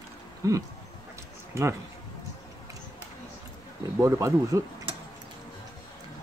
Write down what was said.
Nice. Meatball dia padu, sut.